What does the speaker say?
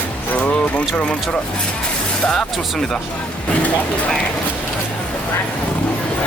멈춰라 멈춰라. 딱 좋습니다.